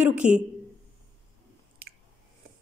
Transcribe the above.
O quê?